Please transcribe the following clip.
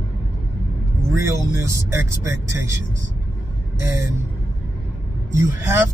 Realness expectations. And you have